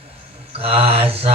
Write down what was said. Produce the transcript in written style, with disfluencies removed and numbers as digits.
Okāsa.